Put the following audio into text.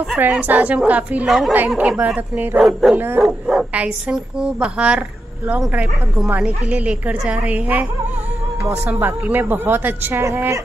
Friends, आज हम काफ़ी लॉन्ग टाइम के बाद अपने रॉटवीलर टाइसन को बाहर लॉन्ग ड्राइव पर घुमाने के लिए लेकर जा रहे हैं। मौसम बाकी में बहुत अच्छा है।